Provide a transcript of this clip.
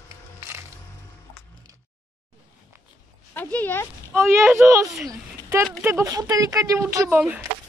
A gdzie jest? O Jezus! Tego fotelika nie utrzymam.